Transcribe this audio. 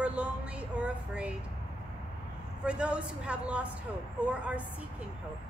Are lonely or afraid, for those who have lost hope or are seeking hope.